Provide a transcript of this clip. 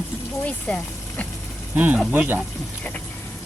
বুইসা। বুঝা।